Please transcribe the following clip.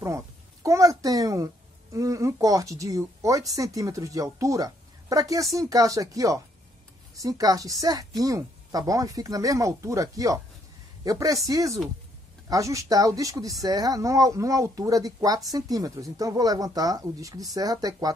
Pronto. Como eu tenho um corte de 8 centímetros de altura, para que esse encaixe aqui, ó, se encaixe certinho, tá bom? E fique na mesma altura aqui, ó. Eu preciso ajustar o disco de serra numa altura de 4 centímetros. Então, eu vou levantar o disco de serra até 4